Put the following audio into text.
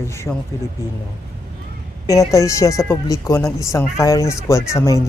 Rebolusyon Filipino. Pinatay siya sa publiko ng isang firing squad sa Maynila.